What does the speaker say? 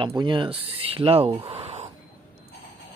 Lampunya silau.